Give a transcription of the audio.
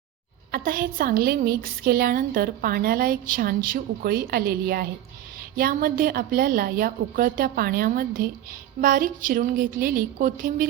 आता हे चांगले मिक्स केल्यानंतर पाण्याला एक छानशी उकळी आलेली आहे. यामध्ये आपल्याला या उकळत्या पाण्यामध्ये बारीक चिरून घेतलेली कोथिंबीर.